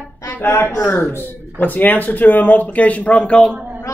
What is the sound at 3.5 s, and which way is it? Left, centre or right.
Speech, right.